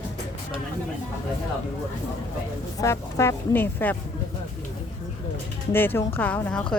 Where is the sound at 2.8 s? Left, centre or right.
Centre.